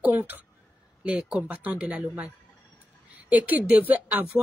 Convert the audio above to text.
Contre les combattants de la Lomagne et qui devait avoir.